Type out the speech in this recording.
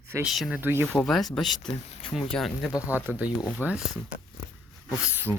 Це ще не доїв овес, бачите, чому я небагато даю овесу? Овсу.